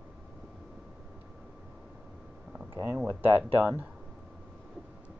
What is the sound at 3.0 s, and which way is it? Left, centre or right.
Speech, right.